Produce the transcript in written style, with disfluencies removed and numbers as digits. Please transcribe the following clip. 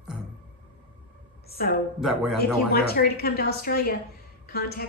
So that way I know if you want Terry to come to Australia, contact.